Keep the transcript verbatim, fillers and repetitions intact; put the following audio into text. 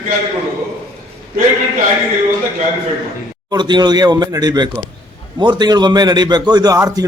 ಅಧಿಕಾರಿಗಳು ಪೇಮೆಂಟ್ ಆಗಿದೆ ಅಂತ ಕ್ಲಾರಿಫೈ ಮಾಡಿ. ಮೂರು ತಿಂಗಳಿಗೆ ಒಮ್ಮೆ ನಡಿಬೇಕು, ಮೂರು ತಿಂಗಳಿಗೊಮ್ಮೆ ನಡಿಬೇಕು. ಇದು ಆರು ತಿಂಗಳು.